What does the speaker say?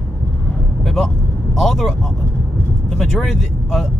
But the majority of the,